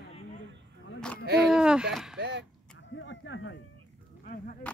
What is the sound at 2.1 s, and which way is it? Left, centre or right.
Speech, right.